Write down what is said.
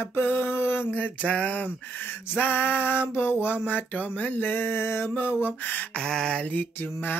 Bong dzam, zambo wa matomele wam alitima.